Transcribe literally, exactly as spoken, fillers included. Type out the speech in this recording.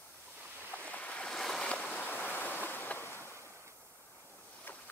(no speech)